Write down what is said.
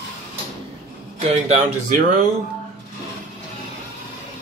Going down to 0.